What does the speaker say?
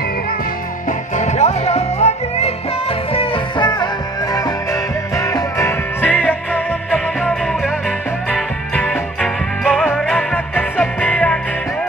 Tiada lagi kasih sayang. Siang malam dalam lamunan, merana kesepian.